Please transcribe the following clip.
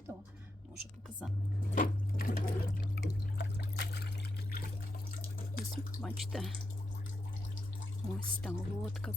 Можу показати. Ось, бачите, ось там лодка.